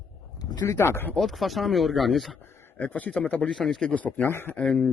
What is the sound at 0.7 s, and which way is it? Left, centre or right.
Speech, left.